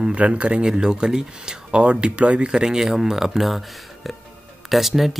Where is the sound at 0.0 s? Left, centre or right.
Right.